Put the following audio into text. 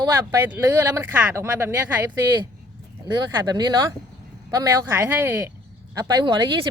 ราะว่าไปรื้อแล้วมันขาดออกมาแบบนี้ค่ะ FC รื้อมาขาดแบบนี้เนาะ ป้าแมวขายให้เอาไปหัวละ20